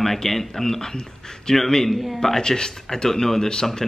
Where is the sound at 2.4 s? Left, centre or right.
Left.